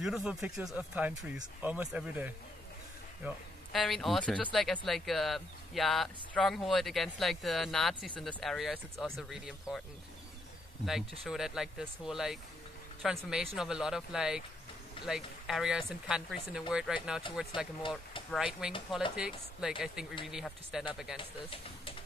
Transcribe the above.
Beautiful pictures of pine trees almost every day. Yeah. I mean, also just like as like a stronghold against like the Nazis in this area, it's also really important. Like to show that like this whole like transformation of a lot of like areas and countries in the world right now towards like a more right-wing politics. Like I think we really have to stand up against this.